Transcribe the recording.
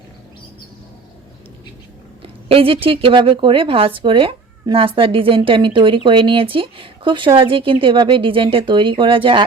এই যে ঠিক এভাবে করে ভাঁজ করে নাস্তার ডিজাইনটা আমি তৈরি করে নিয়েছি। খুব সহজেই কিন্তু এভাবে ডিজাইনটা তৈরি করা যায়।